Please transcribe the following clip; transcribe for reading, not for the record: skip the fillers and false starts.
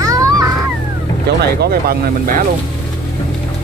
Chỗ này có cái bần này mình bẻ luôn.